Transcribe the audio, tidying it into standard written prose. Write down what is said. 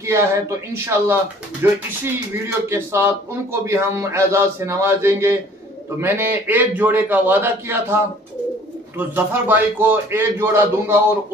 किया है, तो इंशाअल्लाह जो इसी वीडियो के साथ उनको भी हम एजाज़ से नवाजेंगे। तो मैंने एक जोड़े का वादा किया था, तो जफर भाई को एक जोड़ा दूंगा और।